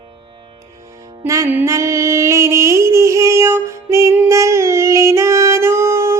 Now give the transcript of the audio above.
ನನ್ನಲ್ಲಿ ನೀನಿಹೆಯೋ ನಿನ್ನಲ್ಲಿ ನಾನು.